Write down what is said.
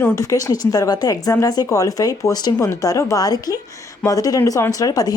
Notification ఇచ్చిన తర్వాత exam రాసి క్వాలిఫై పోస్టింగ్ పొందుతారో వారికి మొదటి 2 సంవత్సరాలు 15.